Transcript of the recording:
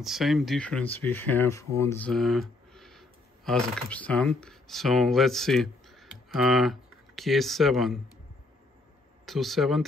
Same difference we have on the other capstan. So let's see, K7 270.